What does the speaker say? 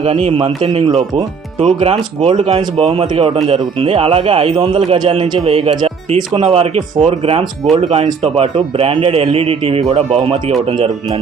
కానీ ఈ month ending లోపు 2 grams gold coins బహుమతిగా ఇవ్వడం జరుగుతుంది. అలాగే 500 గజాల నుంచి 1000 గజాలు తీసుకున్న వారికి 4 గ్రామ్స్ గోల్డ్ కాయిన్స్తో పాటు branded LED TV కూడా బహుమతిగా ఇవ్వడం జరుగుతుందండి.